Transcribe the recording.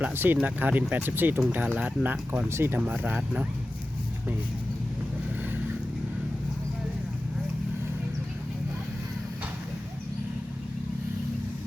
ประศรีนครินทร์84 ทุ่งท่าลาดนครศรีธรรมราชเนาะ นี่